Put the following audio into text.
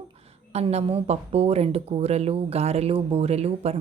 అన్నము, పప్పు, 2 కూరలు, గారెలు, బూరెలు.